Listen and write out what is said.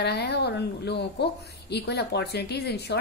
रहा है और उन लोगों को equal opportunities ensure.